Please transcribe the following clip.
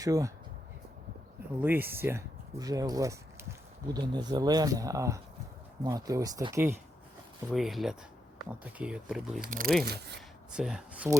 Що листя вже у вас буде не зелене, а мати ось такий вигляд. Отакий от приблизно вигляд. Це свой.